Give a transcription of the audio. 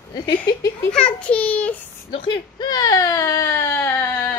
Hug cheese. Look here. Ah!